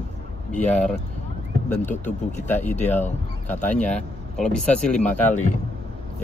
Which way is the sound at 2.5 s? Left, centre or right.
Centre.